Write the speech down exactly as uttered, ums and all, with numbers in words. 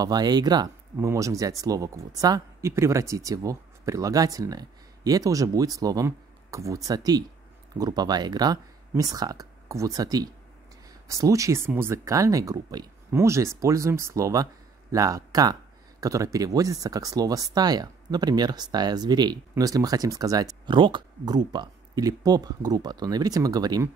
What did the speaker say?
Групповая игра. Мы можем взять слово קבוצה и превратить его в прилагательное. И это уже будет словом קבוצתי. Групповая игра משחק קבוצתי. В случае с музыкальной группой мы уже используем слово להקה, которое переводится как слово стая, например, стая зверей. Но если мы хотим сказать рок-группа или поп-группа, то на иврите мы говорим.